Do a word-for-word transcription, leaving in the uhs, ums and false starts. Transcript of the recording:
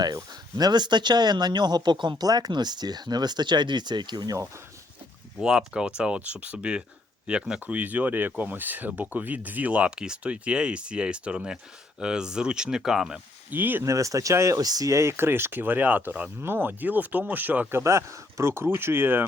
Не вистачає на нього по комплектності, не вистачає, дивіться, які у нього лапка, оця от, щоб собі, як на круїзьорі якомусь, бокові дві лапки і з тієї, і з цієї сторони, е, з ручниками. І не вистачає ось цієї кришки варіатора. Но діло в тому, що А К Б прокручує.